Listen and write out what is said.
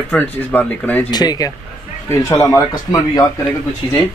Different इस बार लेकर आए हैं चीजें। ठीक है। तो इंशाल्लाह हमारा कस्टमर भी याद करेगा कुछ चीजें।